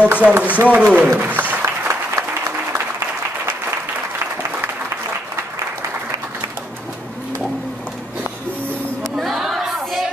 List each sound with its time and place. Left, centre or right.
0.0 s a man's voice: right
1.5 s applause: right
4.4 s applause: right
9.1 s crowd: centre